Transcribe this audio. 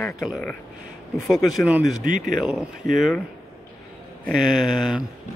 Spectacular. To focus in on this detail here, and